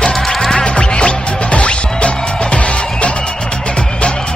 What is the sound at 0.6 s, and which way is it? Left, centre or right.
Music, left.